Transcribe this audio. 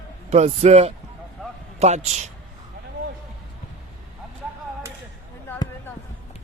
Pası. Taç.